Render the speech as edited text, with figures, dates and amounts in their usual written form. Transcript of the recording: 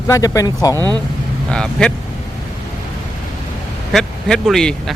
น่าจะเป็นของ เพชรบุรีนะ